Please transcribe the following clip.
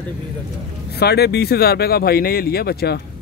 20,500 रुपये का भाई ने ये लिया बच्चा।